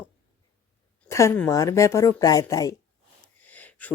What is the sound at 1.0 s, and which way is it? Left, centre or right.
A woman's voice, centre.